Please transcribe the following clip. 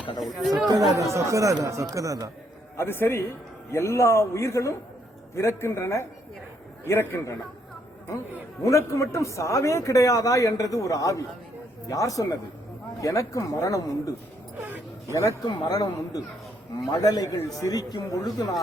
கடவுள். சொக்கநாதா, சொக்கநாதா, சொக்கநாதா. அது சரி, எல்லா உயிர்களும் பிறக்கின்றன, இறக்கின்றன. உனக்கு மட்டும் சாவே கிடையாதா என்றது ஒரு ஆவி. யார் சொன்னது? எனக்கும் மரணம் உண்டு, எனக்கும் மரணம் உண்டு. மழலைகள் சிரிக்கும் பொழுது நான்.